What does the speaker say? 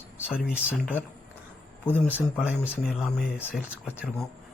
Service centre. புது machine, பழைய machine எல்லாமே சேல்ஸுக்கு வச்சுருக்கோம்.